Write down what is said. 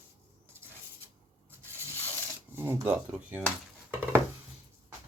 Ну да, трохи він.